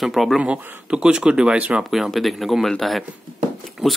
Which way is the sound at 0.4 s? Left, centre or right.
Right.